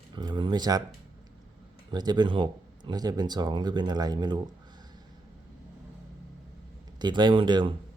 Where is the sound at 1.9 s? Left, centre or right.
Centre.